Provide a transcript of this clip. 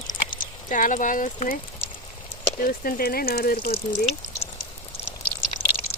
చాలా బాగా వస్తున్నాయి, చూస్తుంటేనే నోరు ఊరిపోతుంది.